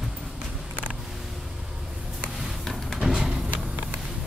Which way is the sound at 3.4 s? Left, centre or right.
Right.